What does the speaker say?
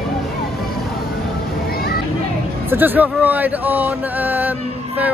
So just got off a ride on